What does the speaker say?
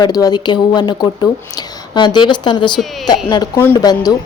ಪಡೆದು ಅದಕ್ಕೆ ಹೂವನ್ನು ಕೊಟ್ಟು ದೇವಸ್ಥಾನದ ಸುತ್ತ ನಡ್ಕೊಂಡು ಬಂದು.